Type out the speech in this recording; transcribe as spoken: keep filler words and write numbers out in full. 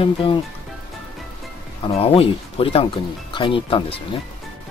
円分、あの、青いポリタンクに買いに行ったんですよね。